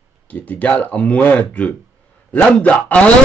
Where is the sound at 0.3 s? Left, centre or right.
Centre.